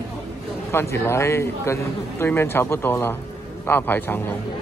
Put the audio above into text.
看起来跟对面差不多了，大排长龙。